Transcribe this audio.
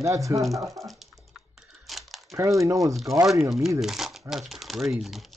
That's who. Apparently no one's guarding him either. That's crazy.